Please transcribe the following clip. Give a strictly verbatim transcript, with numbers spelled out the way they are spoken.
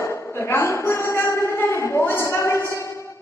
તો રંગપુર તો આપણે બધાને બહુ જ ગમે છે.